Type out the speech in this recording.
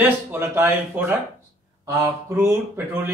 Less volatile products of crude petroleum.